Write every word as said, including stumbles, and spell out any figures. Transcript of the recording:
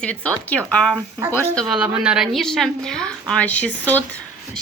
Відсотків, а коштувала вона раніше а, шістсот.